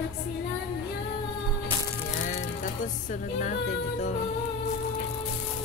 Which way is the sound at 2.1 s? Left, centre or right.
Left.